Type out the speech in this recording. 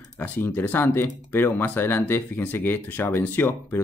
Así interesante, pero más adelante, fíjense que esto ya venció, pero